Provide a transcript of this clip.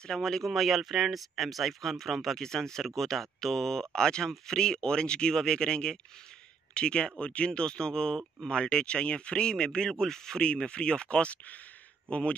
अस्सलाम वालेकुम my all friends, I am Saif Khan from Pakistan Sargodha. तो आज हम free orange give away करेंगे, ठीक है। और जिन दोस्तों को माल्टे चाहिए फ्री में, बिल्कुल फ्री में, free of cost, वो मुझे।